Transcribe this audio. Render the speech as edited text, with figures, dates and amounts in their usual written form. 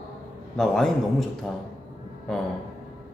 나 와인 너무 좋다. 어.